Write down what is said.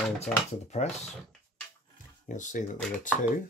And after the press, you'll see that there are two.